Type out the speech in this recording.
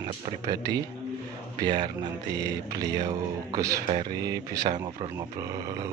Pribadi, biar nanti beliau Gus Ferry bisa ngobrol-ngobrol.